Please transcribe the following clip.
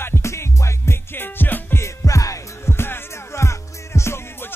Rodney King, white men can't jump. Get right. Pass the rock. Show me what.